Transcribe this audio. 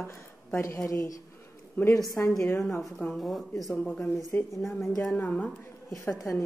Bari hariya. Muri rusange rero navuga ngo izo mbogamizi inama njyanama ifatanije.